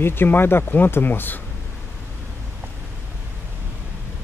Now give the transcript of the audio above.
Demais da conta, moço.